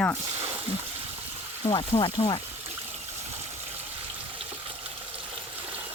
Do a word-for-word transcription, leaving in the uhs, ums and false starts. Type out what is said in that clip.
หวดหวดหวด